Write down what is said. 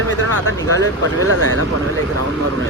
मित्रांनो, आता निघालोय पनवेलला जायला. पनवेलला एक राऊंड मारून.